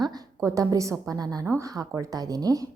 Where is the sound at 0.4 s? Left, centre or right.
Right.